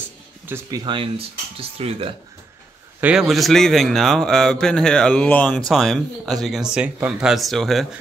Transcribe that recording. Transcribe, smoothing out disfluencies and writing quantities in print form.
Just behind, just through there. So yeah, we're just leaving now. We've been here a long time, as you can see. Bump pad's still here.